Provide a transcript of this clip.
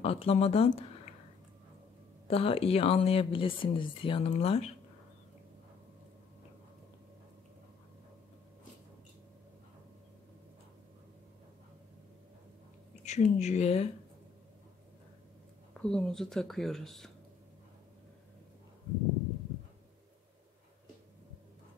Atlamadan daha iyi anlayabilirsiniz diye hanımlar. Üçüncüye pulumuzu takıyoruz.